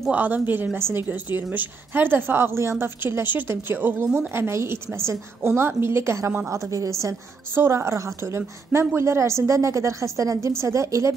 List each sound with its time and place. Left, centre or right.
0.1 s a woman's voice: right
1.0 s a woman's voice: right
4.3 s a woman's voice: right
7.5 s a woman's voice: right